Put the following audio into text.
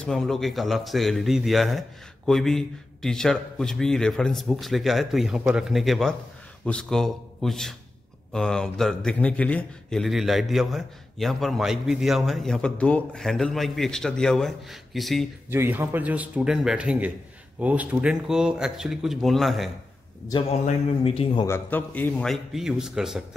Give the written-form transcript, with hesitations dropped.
इसमें हम लोग एक अलग से एलईडी दिया है। कोई भी टीचर कुछ भी रेफरेंस बुक्स लेके आए तो यहाँ पर रखने के बाद उसको कुछ देखने के लिए एलईडी लाइट दिया हुआ है। यहाँ पर माइक भी दिया हुआ है। यहाँ पर दो हैंडल माइक भी एक्स्ट्रा दिया हुआ है। किसी जो यहाँ पर जो स्टूडेंट बैठेंगे वो स्टूडेंट को एक्चुअली कुछ बोलना है, जब ऑनलाइन में मीटिंग होगा तब ये माइक भी यूज़ कर सकता है।